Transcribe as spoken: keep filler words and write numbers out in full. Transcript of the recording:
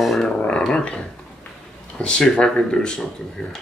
The way around. Okay. Let's see if I can do something here.